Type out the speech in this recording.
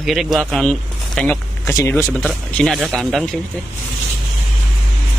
Akhirnya gue akan tengok ke sini dulu sebentar. Sini ada kandang sini cuy.